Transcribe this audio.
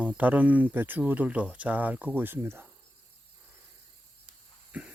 다른 배추들도 잘 크고 있습니다.